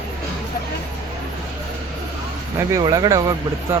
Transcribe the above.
May be ಒಳಗಡೆ ಹೋಗಕ್ಕೆ ಬಿಡ್ತಾರೆ.